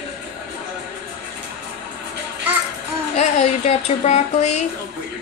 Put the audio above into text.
Uh-oh, you dropped your broccoli.